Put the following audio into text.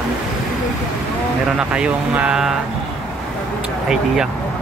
Meron na kayong idea.